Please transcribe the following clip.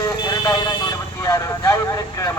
2026 ஞாயிற்றுக்கிழமை.